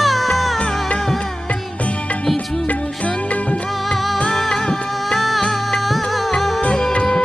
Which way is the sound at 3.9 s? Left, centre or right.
Centre.